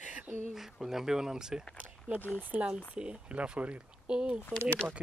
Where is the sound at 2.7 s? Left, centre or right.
Centre.